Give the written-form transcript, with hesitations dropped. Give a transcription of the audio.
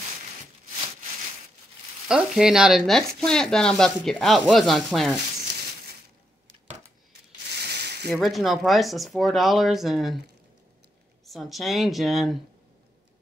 Okay, now the next plant that I'm about to get out was on clearance. The original price is $4 and some change, and